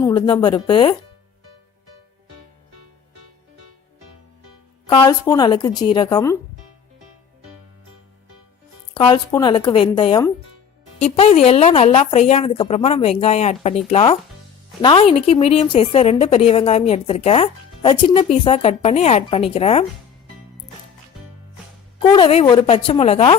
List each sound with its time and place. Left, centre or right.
0.0 s a woman's voice: centre
4.9 s a woman's voice: centre
9.0 s a woman's voice: centre
22.1 s a woman's voice: centre